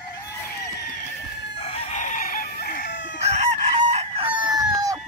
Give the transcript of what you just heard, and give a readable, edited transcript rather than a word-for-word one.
(no speech)